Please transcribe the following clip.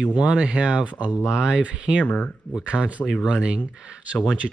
You want to have a live hammer we're constantly running, so once you